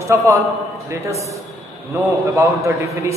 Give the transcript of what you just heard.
First of all, let us know about the definition.